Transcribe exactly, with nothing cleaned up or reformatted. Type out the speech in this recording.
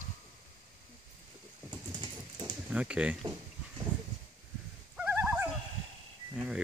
Okay. There we